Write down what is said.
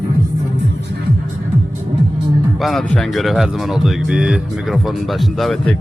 Bana düşen görev her zaman olduğu gibi mikrofonun başında ve tek.